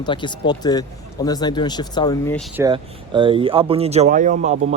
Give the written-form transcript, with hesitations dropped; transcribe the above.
Takie spoty, one znajdują się w całym mieście i albo nie działają, albo